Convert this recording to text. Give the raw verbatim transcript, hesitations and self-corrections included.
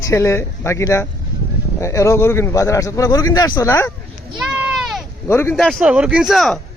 ছেলে বাকিরা এরাও গরু কিনবে, বাজারে আসছো। তোমরা গরু কিনতে আসছো না? গরু কিনতে আসছো? গরু কিনছো?